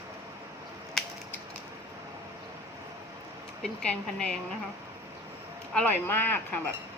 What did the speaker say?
เป็นแกงพะแนงนะคะ อร่อยมากค่ะแบบ